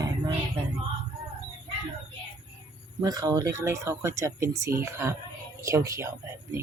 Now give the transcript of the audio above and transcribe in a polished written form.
มากเลย เมื่อเขาเล็กๆเขาก็จะเป็นสีขาวเขียวๆแบบนี้